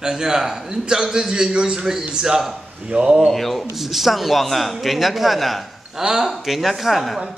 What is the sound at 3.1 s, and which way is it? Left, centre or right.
Speech, centre.